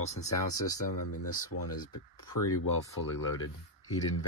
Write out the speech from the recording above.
Sound system. I mean, this one is pretty well fully loaded. Heated.